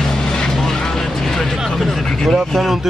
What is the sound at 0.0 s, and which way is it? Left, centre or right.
Vehicle, centre.